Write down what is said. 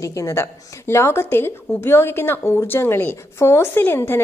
ിരിക്കുന്നത്. ലോകത്തിൽ ഉപയോഗിക്കുന്ന ഊർജങ്ങളിൽ ഫോസിൽ ഇന്ധന.